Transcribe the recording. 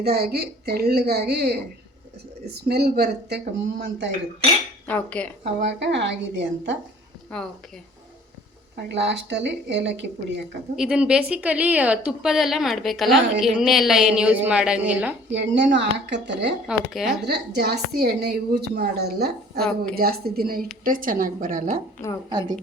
ಇದಾಗಿ ತೆಳ್ಳಗಾಗಿ ಸ್ಮೆಲ್ ಬರುತ್ತೆ, ಕಮ್ಮಂತ ಇರುತ್ತೆ. ಆವಾಗ ಆಗಿದೆ ಅಂತ. ಆಗ ಲಾಸ್ಟಲ್ಲಿ ಏಲಕ್ಕಿ ಪುಡಿ ಹಾಕೋದು. ಇದನ್ನ ಬೇಸಿಕಲಿ ತುಪ್ಪದಲ್ಲೇ ಮಾಡ್ಬೇಕಲ್ಲ, ಎಣ್ಣೆ ಎಲ್ಲ ಏನು ಯೂಸ್ ಮಾಡಂಗಿಲ್ಲ? ಎಣ್ಣೆನೂ ಹಾಕತ್ತಾರೆ. ಆದರೆ ಜಾಸ್ತಿ ಎಣ್ಣೆ ಯೂಸ್ ಮಾಡಲ್ಲ, ಅದು ಜಾಸ್ತಿ ದಿನ ಇಟ್ಟರೆ ಚೆನ್ನಾಗಿ ಬರಲ್ಲ. ಅದಕ್ಕೆ.